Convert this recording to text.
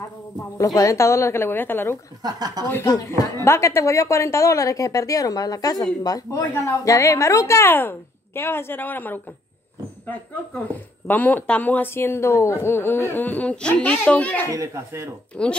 Los $40 que le hueviaste a la Maruca. Va que te huevió $40 que se perdieron, va, en la casa. Va. Ya ve, Maruca. ¿Qué vas a hacer ahora, Maruca? Vamos, estamos haciendo un chilito. Chile casero. Un